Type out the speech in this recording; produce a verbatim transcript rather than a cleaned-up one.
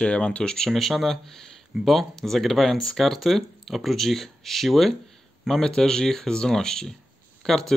Ja mam tu już przemieszane, bo zagrywając karty, oprócz ich siły, mamy też ich zdolności. Karty.